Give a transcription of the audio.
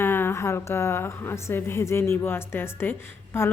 হালকা আছে ভেজে নিব আস্তে আস্তে ভালো।